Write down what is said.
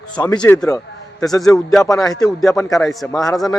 स्वामी चरित्र त्याचं जे उद्यापन आहे ते उद्यापन करायचं. महाराजांना.